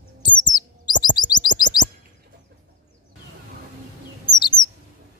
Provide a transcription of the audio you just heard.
(no speech)